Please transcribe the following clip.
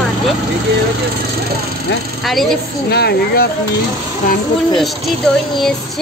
আর এই যে ফুল, ফুল মিষ্টি দই নিয়ে এসছে।